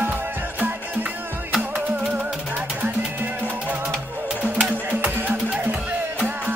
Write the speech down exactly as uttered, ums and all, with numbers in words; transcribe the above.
Just like I knew you would. Like I knew you would. Take me up, baby, now.